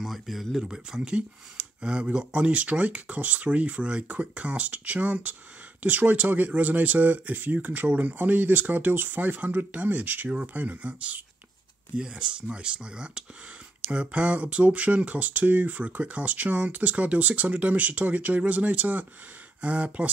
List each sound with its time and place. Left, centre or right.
0.0 s speech: centre; by 20.1 s right